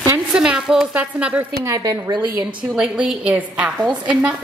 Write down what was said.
And some apples. That's another thing I've been really into lately is apples in nut